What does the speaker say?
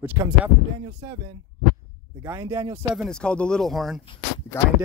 Which comes after Daniel 7. The guy in Daniel 7 is called the little horn. The guy in